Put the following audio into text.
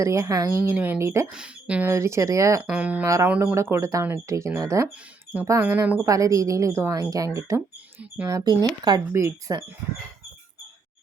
ചെറിയ ഹാങ്ങിങ്ങിന് വേണ്ടിയിട്ട് ഒരു ചെറിയ റൗണ്ടും കൂടെ കൊടുത്താണ് ഇട്ടിരിക്കുന്നത്. അപ്പോൾ അങ്ങനെ നമുക്ക് പല രീതിയിൽ ഇത് വാങ്ങിക്കാൻ കിട്ടും. പിന്നെ കട്ട് ബീഡ്സ്.